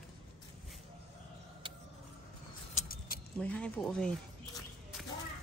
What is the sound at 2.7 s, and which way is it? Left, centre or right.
Keys jangling, left.